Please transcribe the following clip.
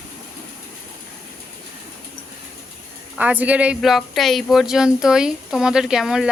আজকের এই ব্লগটা এই পর্যন্তই। তোমাদের কেমন